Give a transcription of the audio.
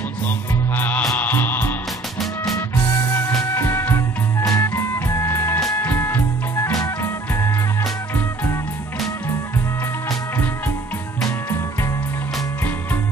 នសង្ខា។